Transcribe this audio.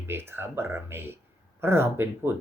เบกขาบารมี เพราะเราเป็นผู้